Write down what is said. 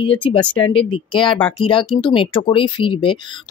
যাচ্ছি বাস স্ট্যান্ডের দিকে, আর বাকিরা কিন্তু মেট্রো করেই ফিরবে।